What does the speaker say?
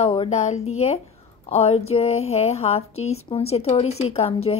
और डाल दी है और जो है हाफ टी स्पून से थोड़ी सी कम जो।